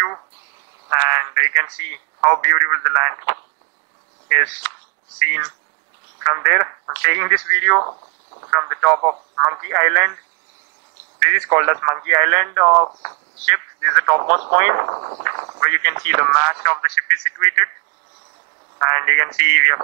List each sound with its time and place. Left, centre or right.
0.8 s speech: right
5.2 s speech: right
18.8 s speech: right